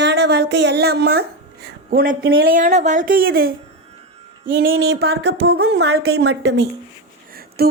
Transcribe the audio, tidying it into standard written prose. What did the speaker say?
வாழ்க்கை அல்ல அம்மா. உனக்கு நிலையான வாழ்க்கை இது. இனி நீ பார்க்க போகும் வாழ்க்கை மட்டுமே.